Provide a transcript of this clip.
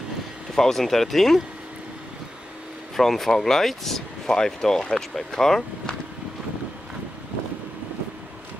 2013, front fog lights, 5-door hatchback car.